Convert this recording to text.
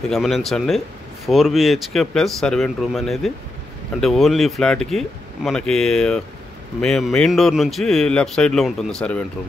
ఇది గమనించండి, 4 BHK plus servant room అనేది, అంటే ఓన్లీ ఫ్లాట్కి మనకి మెయిన్ డోర్ నుంచి లెఫ్ట్ సైడ్లో ఉంటుంది సర్వెంట్ రూమ్.